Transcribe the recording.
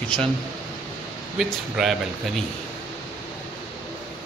Kitchen with dry balcony.